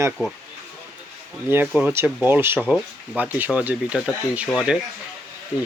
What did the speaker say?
মিয়াকোর হচ্ছে বল সহ বাটি সহ যে বিটাটা 300 ওয়াটের।